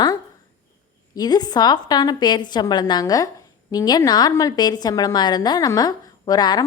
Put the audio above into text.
இது சாஃப்டான பேரிச்சம்பழம் தாங்க. நீங்கள் நார்மல் பேரிச்சம்பழமாக இருந்தால் நம்ம ஒரு அரை